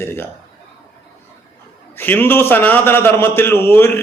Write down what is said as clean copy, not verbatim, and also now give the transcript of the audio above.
തരിക. ഹിന്ദു സനാതന ധർമ്മത്തിൽ ഒരു